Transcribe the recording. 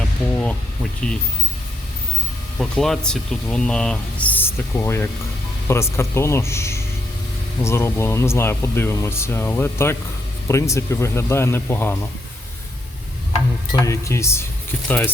По отій прокладці. Тут вона з такого як прес-картону зроблена. Не знаю, подивимося, але так, в принципі, виглядає непогано. То якийсь китайський.